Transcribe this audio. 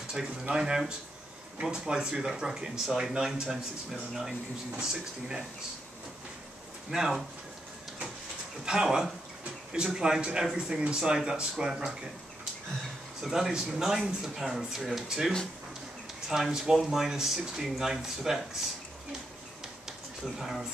Taking the 9 out, multiply through that bracket inside, 9 times 16 over 9 gives you the 16x. Now, the power is applying to everything inside that square bracket. So that is 9 to the power of 3 over 2 times 1 minus 16 ninths of x to the power of